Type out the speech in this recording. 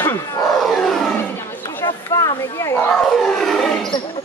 Chi c'ha fame? Chi è che...